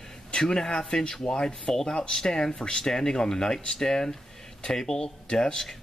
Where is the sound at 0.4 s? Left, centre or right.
Centre.